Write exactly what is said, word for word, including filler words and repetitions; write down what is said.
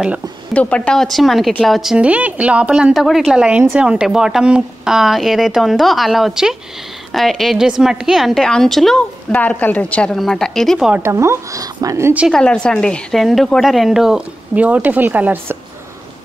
దుపట్టా వచ్చి మనకి ఇట్లా వచ్చింది. లోపలంతా కూడా ఇట్లా లైన్సే ఉంటాయి. బాటమ్ ఏదైతే ఉందో అలా వచ్చి ఎడ్జెస్ మట్టుకి అంటే అంచులు డార్క్ కలర్ ఇచ్చారనమాట. ఇది బాటము. మంచి కలర్స్ అండి, రెండు కూడా రెండు బ్యూటిఫుల్ కలర్స్.